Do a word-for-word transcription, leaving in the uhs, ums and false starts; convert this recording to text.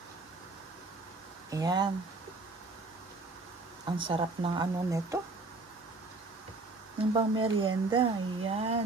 Ayan. Ang sarap ng ano nito. Ng pang merienda. Ayan.